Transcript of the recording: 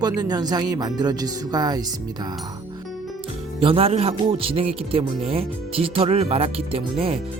뻗는 현상이 만들어질 수가 있습니다. 연화를 하고 진행했기 때문에 디지털을 말았기 때문에.